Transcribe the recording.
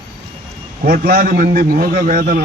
కోట్లాది మంది మోగ వేదన.